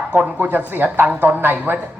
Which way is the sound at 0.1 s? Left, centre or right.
Right.